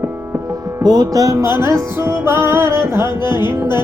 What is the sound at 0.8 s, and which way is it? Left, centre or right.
Music, right.